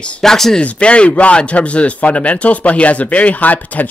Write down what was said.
Jackson is very raw in terms of his fundamentals, but he has a very high potential.